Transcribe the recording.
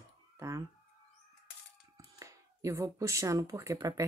tá? E vou puxando, porque pra